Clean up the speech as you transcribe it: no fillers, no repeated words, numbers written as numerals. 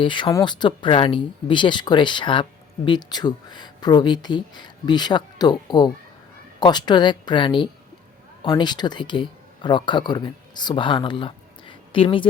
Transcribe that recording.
সমস্ত প্রাণী, বিশেষ করে সাপ, বিচ্ছু প্রভৃতি বিষাক্ত ও কষ্টদায়ক প্রাণী অনিষ্ট থেকে রক্ষা করবেন। সুবহানাল্লাহ। তিরমিজি।